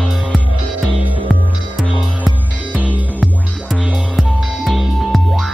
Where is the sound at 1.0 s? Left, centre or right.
Right.